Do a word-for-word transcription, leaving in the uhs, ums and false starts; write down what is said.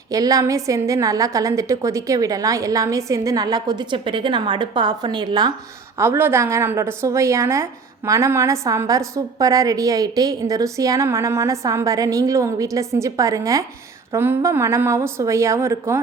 எல்லாமே சேர்ந்து நல்லா கலந்துட்டு கொதிக்க விடலாம். எல்லாமே சேர்ந்து நல்லா கொதித்த பிறகு நம்ம அடுப்பை ஆஃப் பண்ணிடலாம். அவ்வளோதாங்க, நம்மளோட சுவையான மணமான சாம்பார் சூப்பராக ரெடி ஆகிட்டு. இந்த ருசியான மணமான சாம்பாரை நீங்களும் உங்கள் வீட்டில் செஞ்சு பாருங்கள். ரொம்ப மணமாகவும் சுவையாகவும் இருக்கும்.